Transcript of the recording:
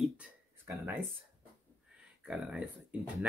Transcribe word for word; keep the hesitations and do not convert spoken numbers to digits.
It's kinda nice. Kinda nice. International.